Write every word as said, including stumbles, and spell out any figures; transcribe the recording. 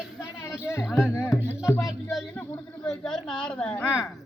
தானே அழகு. அழகு. என்ன பாட்டுக்கு கொடுத்துட்டு போயிட்டாரு நாரத. ஆ.